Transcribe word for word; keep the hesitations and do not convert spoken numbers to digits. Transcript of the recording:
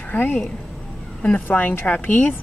Right. And the flying trapeze.